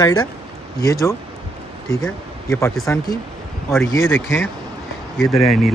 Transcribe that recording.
Side है ये जो, ठीक है, ये पाकिस्तान की, और ये देखें ये दरिया नील।